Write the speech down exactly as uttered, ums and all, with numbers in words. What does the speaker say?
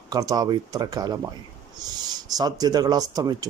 കർത്താവ്, ഇത്ര കാലമായി സാധ്യതകൾ അസ്തമിച്ചു.